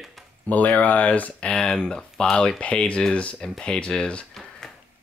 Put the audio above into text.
Maleras and filing pages and pages.